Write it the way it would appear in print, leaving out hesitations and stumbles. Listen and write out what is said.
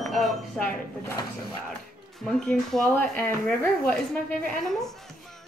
Oh, sorry, the dogs are loud. Monkey and koala and River, what is my favorite animal?